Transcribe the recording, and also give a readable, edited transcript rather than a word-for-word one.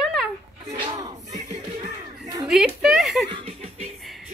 Una. ¿Viste?